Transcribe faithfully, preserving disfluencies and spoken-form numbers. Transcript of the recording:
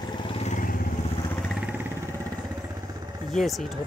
ये सीट।